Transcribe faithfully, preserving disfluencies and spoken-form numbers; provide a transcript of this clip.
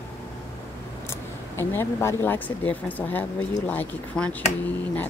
And everybody likes it different, so however you like it, crunchy, not.